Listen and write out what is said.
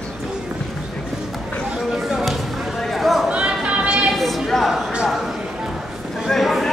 Come on, Thomas. You're up, you're up.